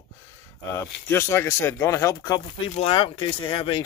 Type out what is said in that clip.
Just like I said, going to help a couple people out in case they have any